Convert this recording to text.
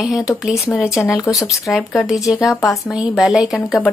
हैं तो प्लीज़ मेरे चैनल को सब्सक्राइब कर दीजिएगा, पास में ही बेल आइकन का बटन।